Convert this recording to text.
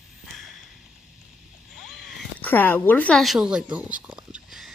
Crap, what if that shows like the whole squad?